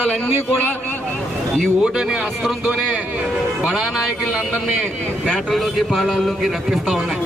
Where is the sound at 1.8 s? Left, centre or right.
Centre.